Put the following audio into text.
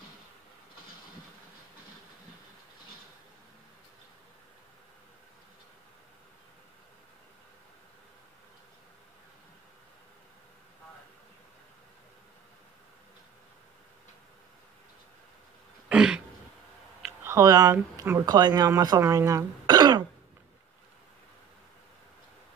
Hold on, I'm recording on my phone right now.